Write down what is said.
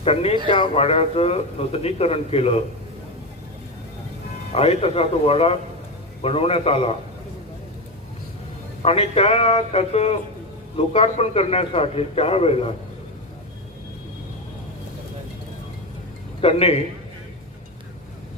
त्यांनी त्या वाड्याचं नूतनीकरण केलं आहे. तसा तो वाडा बनवण्यात आला आणि त्याचं लोकार्पण करण्यासाठी त्यावेळेला त्यांनी.